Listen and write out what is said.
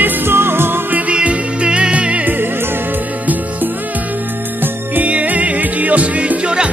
Desobedientes y ellos lloran.